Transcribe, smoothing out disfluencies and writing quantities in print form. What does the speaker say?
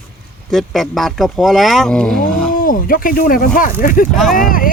7-8 บาทก็พอแล้ว โอ้ยกให้ดูหน่อยคุณพ่อเดี๋ยว